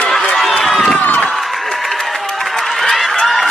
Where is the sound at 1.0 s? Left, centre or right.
Left.